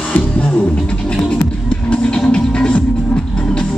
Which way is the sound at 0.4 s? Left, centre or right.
Left.